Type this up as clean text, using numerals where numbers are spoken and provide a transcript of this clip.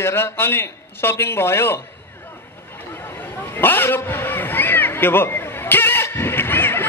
अनि सपिङ भयो। के भयो? के रे?